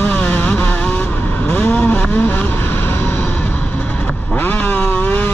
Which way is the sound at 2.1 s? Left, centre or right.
Left.